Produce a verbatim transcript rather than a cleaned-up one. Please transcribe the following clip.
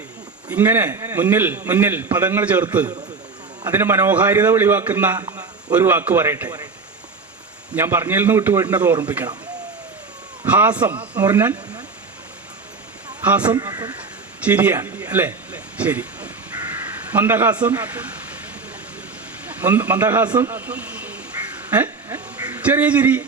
ഇങ്ങനെ മുന്നിൽ മുന്നിൽ പദങ്ങൾ ചേർത്ത് അതിന് മനോഹാരിത വെളിവാക്കുന്ന ഒരു വാക്ക് പറയട്ടെ. ഞാൻ പറഞ്ഞതിൽ നിന്ന് വിട്ടുപോയിട്ടുണ്ടത് ഓർമ്മിപ്പിക്കണം. ഹാസം എന്ന് പറഞ്ഞാൽ ഹാസം ചിരിയാണ് അല്ലേ? ശരി. മന്ദഹാസം, മന്ദ- മന്ദഹാസം ഏ ചെറിയ ചിരി.